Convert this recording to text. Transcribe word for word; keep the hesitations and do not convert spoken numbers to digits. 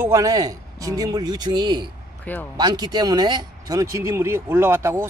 간에 진딧물 유충이 그래요. 많기 때문에 저는 진딧물이 올라왔다고.